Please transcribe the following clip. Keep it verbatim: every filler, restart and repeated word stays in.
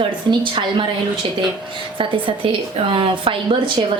અળસીની છાલમાં રહેલું છે તે, સાથે સાથે ફાઈબર છે.